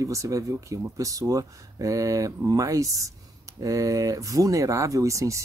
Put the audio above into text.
Você vai ver o quê? Uma pessoa mais vulnerável e sensível.